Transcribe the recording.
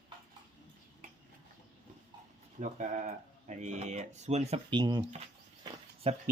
แล้วก็ไอ้ส่วนสปริง